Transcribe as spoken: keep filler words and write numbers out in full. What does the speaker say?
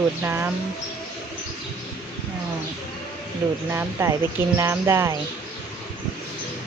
ดูดน้ำ ดูดน้ำไต่ไปกินน้ำได้